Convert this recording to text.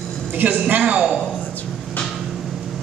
Because now. Oh, that's right.